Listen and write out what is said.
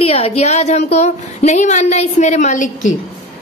दिया कि आज हमको नहीं मानना इस मेरे मालिक की।